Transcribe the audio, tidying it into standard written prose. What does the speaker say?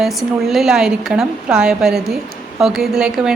വയസ്സിനുള്ളിലായിരിക്കണം പ്രായപരിധി. ഓക്കെ, ഇതിലേക്ക്.